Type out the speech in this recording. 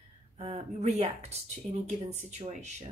react to any given situation.